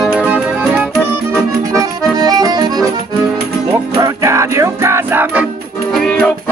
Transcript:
Vou contar de um casamento que eu.